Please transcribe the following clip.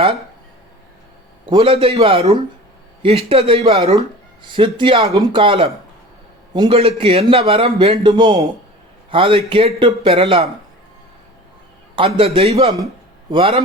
குலதெய்வ அருள், இஷ்ட தெய்வ அருள் சித்தியாகும் காலம். உங்களுக்கு என்ன வரம் வேண்டுமோ அதை கேட்டு பெறலாம். அந்த தெய்வம் வரம்.